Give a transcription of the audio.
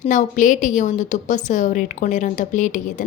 ನಾವು ಪ್ಲೇಟಿಗೆ ಒಂದು ತುಪ್ಪ ಸವರಿ ಇಟ್ಕೊಂಡಿರೋಂಥ ಪ್ಲೇಟಿಗೆ ಇದನ್ನು.